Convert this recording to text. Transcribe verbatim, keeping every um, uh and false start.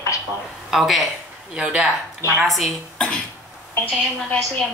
Paspor. Oke, ya udah, terima kasih. Ya, saya makasih ya.